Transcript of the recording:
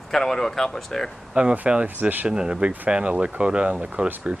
Kind of want to accomplish there? I'm a family physician and a big fan of Lakota and Lakota spirituality.